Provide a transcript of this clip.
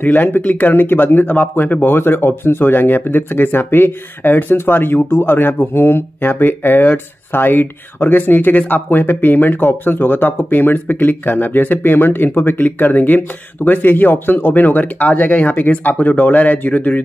Three line पे click करने के बाद अब आपको यहाँ पे बहुत सारे ऑप्शंस हो जाएंगे। यहाँ पे देख सकते हैं यहाँ पे एडसेंस फॉर यूट्यूब और यहाँ पे होम, यहाँ पे एड्स साइट और गैस नीचे गैस आपको यहाँ पे पेमेंट का ऑप्शन होगा, तो आपको पेमेंट्स पे क्लिक करना है। जैसे पेमेंट इन्फो पे क्लिक कर देंगे तो गैस यही ऑप्शन ओपन होकर के आ जाएगा। यहाँ पे गैस आपको जो डॉलर है 0।